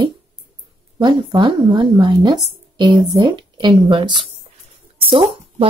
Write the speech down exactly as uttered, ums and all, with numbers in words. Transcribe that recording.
one upon one minus A Z inverse. So by